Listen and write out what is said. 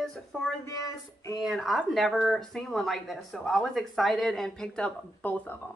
For this, and I've never seen one like this, so I was excited and picked up both of them.